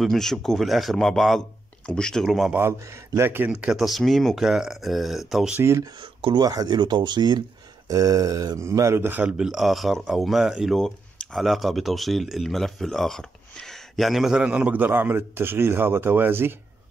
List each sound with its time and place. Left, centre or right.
0.0 s a man's voice: centre
3.2 s a man's voice: right
3.7 s a man's voice: centre
4.4 s a man's voice: centre
5.6 s speech: right
5.9 s speech: right
7.9 s mantra: right
9.0 s speech: right
9.4 s a man's voice: centre
10.8 s speech: centre
14.3 s a man's voice: centre